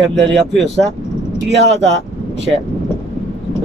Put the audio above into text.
Yapıyorsa yağ da şey.